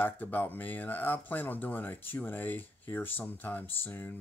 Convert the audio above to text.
Fact about me, and I plan on doing a Q&A here sometime soon.